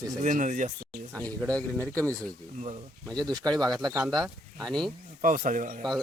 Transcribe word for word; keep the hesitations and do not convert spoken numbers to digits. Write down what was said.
दिसायची. ग्रीनरी जास्त. आणि इकडं ग्रीनरी कमी दिसत होती. बरोबर. म्हणजे दुष्काळी भागातला कांदा आणि पावसाळी भागात. पा-